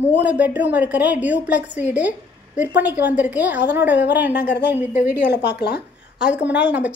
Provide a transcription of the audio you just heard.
3 bedroom இருக்கிற duplex வீடு விற்பனைக்கு வந்திருக்கு. அதனோட விவரம் என்னங்கிறத இந்த வீடியோவில் பார்க்கலாம். அதுக்கு முன்னால் நம்ம